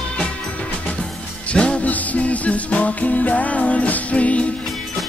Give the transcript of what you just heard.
Tell the seasons walking down the street.